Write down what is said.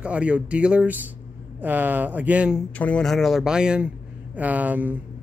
Audio Dealers. Again, $2,100 buy-in.